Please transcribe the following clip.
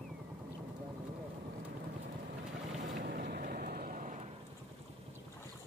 (no speech)